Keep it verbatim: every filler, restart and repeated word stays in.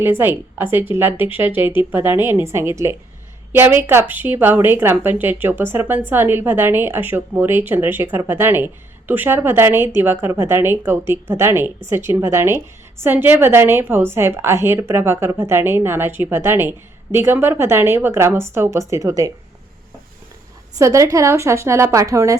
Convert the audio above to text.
जाईल, असे जिल्हाध्यक्ष जयदीप भदाणे यांनी सांगितले. यावेळी कापशी बावडे ग्रामपंचायतचे उपसरपंच अनिल भदाणे, अशोक मोरे, चंद्रशेखर भदाणे, तुषार भदाणे, दिवाकर भदाणे, कौतिक भदाणे, सचिन भदाणे, संजय भदाणे, भाऊसाहेब आहेर, प्रभाकर भदाणे, नानाजी भदाणे, दिगंबर भदाणे व ग्रामस्थ उपस्थित होते. सदर ठराव शासनाला पाठवण्यास.